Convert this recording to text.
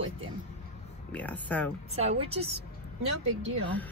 With them. Yeah, so. So we're just no big deal.